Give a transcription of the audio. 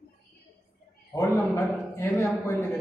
Whole number ए में हम कोई ले।